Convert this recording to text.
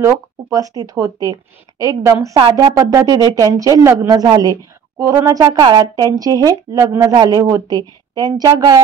लोक उपस्थित होते. एकदम साध्या पद्धतीने त्यांचे लग्न झाले. कोरोनाच्या काळात त्यांचे हे लग्न झाले होते. त्यांच्या गळ्यात.